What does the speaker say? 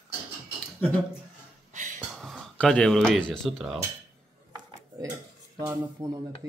Kad je Eurovizija? Sutra, al? E, stvarno puno me.